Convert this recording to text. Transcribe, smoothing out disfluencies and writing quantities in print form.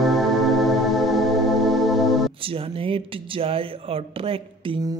Janet Joy attracting.